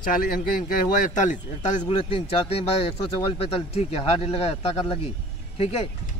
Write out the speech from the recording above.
40 इनके हुआ 41, 41 गुणे 3, 4 3 बाई 144 45, ठीक है, हार्ड लगाया, ताकत लगी, ठीक है।